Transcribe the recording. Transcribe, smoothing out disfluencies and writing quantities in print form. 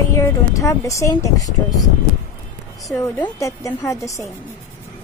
Layer don't have the same textures, so don't let them have the same.